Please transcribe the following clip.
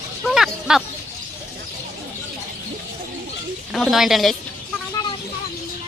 അങ്ങോട്ട് no entry ആണ് guys.